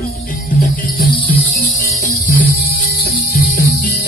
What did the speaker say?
(no speech)